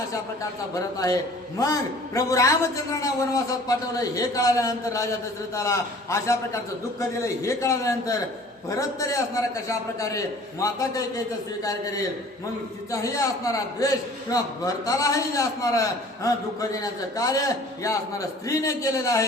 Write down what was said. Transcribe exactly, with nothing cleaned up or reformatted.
अशा प्रकारचा भरत आहे. मग प्रभू रामचंद्रांना वनवासात पाठवलं हे कळाल्यानंतर, राजा दशरथाला अशा प्रकारचं दुःख दिलं हे कळाल्यानंतर भरत तरी असणारा कशा प्रकारे माता कैकेयीचा स्वीकार करेल? मग तिचाही असणारा द्वेष किंवा भरतालाही असणारा दुःख देण्याचं कार्य या असणाऱ्या स्त्रीने केलेलं आहे.